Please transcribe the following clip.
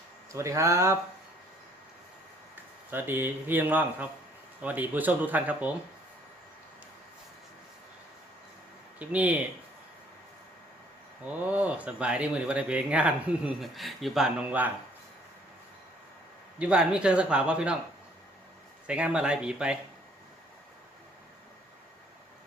สวัสดีครับ สวัสดีพี่น้องๆครับ สวัสดีผู้ชมทุกท่านครับผม คลิปนี้ โอ้สบายได้มือนี้ว่าได้ไปเฮ็ดงาน อยู่บ้านว่างๆอยู่บ้านมีเครื่องซักผ้าป่ะพี่น้องใช้งานมาหลายปีไป